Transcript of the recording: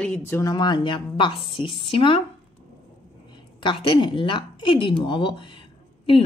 Realizzo una maglia bassissima, catenella e di nuovo il